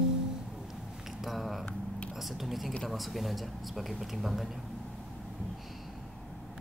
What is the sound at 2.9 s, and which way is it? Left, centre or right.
Speech, centre.